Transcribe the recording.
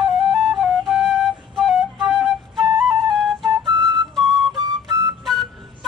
(no speech)